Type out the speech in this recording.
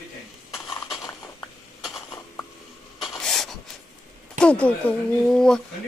Go, go, go.